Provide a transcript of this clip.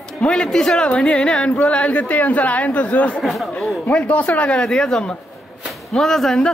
मैले 30वटा भने होइन, अनि ब्रोलाई अलिकति त्यही अनुसार आयो नि त जोस। मैले 10वटा गरेको थिएँ क्या जम्मा। मजा छ नि त।